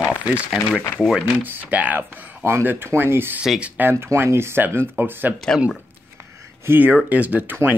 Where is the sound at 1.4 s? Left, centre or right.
Right.